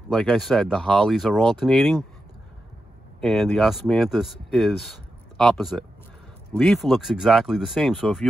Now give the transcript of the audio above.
Like I said, the hollies are alternating and the osmanthus is opposite. Leaf looks exactly the same. So if you